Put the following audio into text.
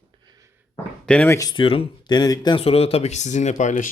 Denemek istiyorum. Denedikten sonra da tabii ki sizinle paylaşacağım.